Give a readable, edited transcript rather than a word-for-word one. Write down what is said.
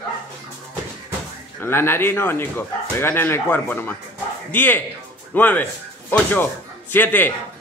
En la nariz no, Nico. Pegale en el cuerpo nomás. 10, 9, 8, 7.